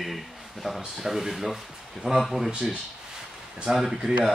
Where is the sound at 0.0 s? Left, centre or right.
Centre.